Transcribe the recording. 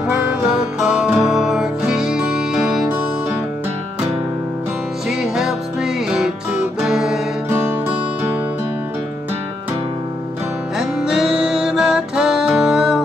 Her the car keys. She helps me to bed. And then I tell